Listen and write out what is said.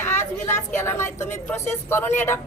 आज विलास केला नाही, तुम्ही प्रोसेस करून हे डॉक्टर.